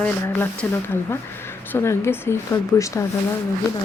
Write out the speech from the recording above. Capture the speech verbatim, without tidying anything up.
ನಾಲ್ಕು ಜನಕ್ಕಲ್ವ, ಸೊ ನನಗೆ ಸಿಹಿ ಕಡುಬು ಇಷ್ಟ ಆಗಲ್ಲ, ಹಾಗಾಗಿ.